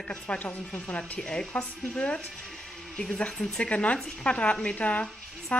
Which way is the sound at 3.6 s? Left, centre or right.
Left.